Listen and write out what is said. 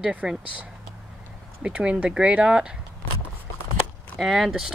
Difference between the Graydot and the